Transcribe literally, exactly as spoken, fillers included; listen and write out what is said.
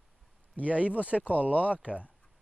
E aí você coloca.